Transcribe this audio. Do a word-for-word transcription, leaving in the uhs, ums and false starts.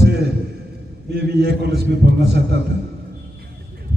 Maybe ye college people na satate.